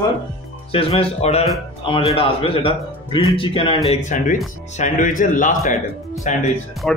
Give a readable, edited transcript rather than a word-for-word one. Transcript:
শেষমেশ অর্ডার আমার যেটা আসবে সেটা grill chicken and egg sandwich, স্যান্ডউইচের last item sandwich.